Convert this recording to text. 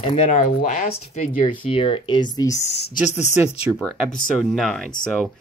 And then our last figure here is just the Sithtrooper, Episode 9. So